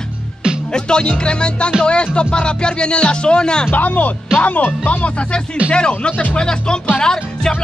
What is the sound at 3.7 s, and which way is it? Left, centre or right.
Speech, left.